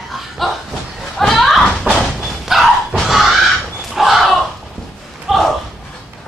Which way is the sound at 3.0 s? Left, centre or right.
Centre.